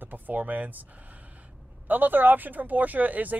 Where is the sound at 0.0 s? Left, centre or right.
Right.